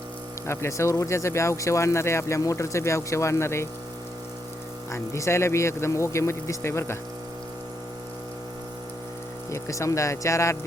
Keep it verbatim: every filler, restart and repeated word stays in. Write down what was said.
आपल्या सौर ऊर्जाचं बी आयुष्य वाढणार आहे, आपल्या मोटरचं बी आयुष्य वाढणार आहे आणि दिसायला बी एकदम ओकेमध्ये दिसतंय बरं का. एक समजा चार आठ.